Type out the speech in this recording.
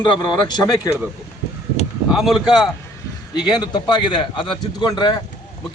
ರಾಮ್ರವರ ಕ್ಷಮೆ ಕೇಳಬೇಕು. ಆ ಮೂಲಕ ಈಗೇನು ತಪ್ಪಾಗಿದೆ ಅದನ್ನ ತಿದ್ದುಕೊಂಡ್ರೆ.